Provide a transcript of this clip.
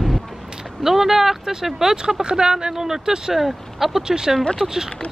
Donderdag, Tess heeft boodschappen gedaan en ondertussen appeltjes en worteltjes gekocht.